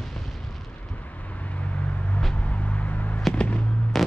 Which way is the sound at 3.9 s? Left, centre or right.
Centre.